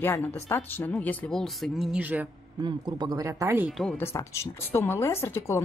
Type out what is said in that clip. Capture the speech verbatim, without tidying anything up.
Реально достаточно, ну, если волосы не ниже, ну, грубо говоря, талии, то достаточно. сто миллилитров с артикулом.